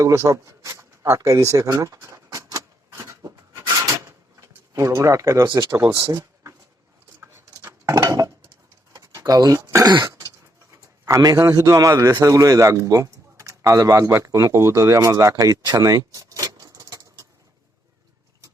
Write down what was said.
এগুলো সব আটকায় দিছে এখানে, মোটামুটি আটকায় দেওয়ার চেষ্টা করছি, কারণ আমি এখানে শুধু আমার রেসারগুলোই রাখবো, আর বাকি কোনো কবুতরে আমার রাখার ইচ্ছা নেই।